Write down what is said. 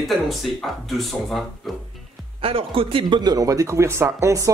Est annoncé à 220 €. Alors côté bundle, on va découvrir ça ensemble.